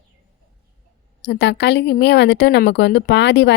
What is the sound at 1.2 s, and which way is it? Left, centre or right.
A woman's voice, left.